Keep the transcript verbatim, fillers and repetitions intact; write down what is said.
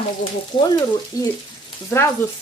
Кремового кольору і зразу.